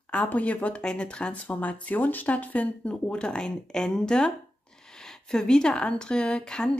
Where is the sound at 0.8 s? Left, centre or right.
Centre.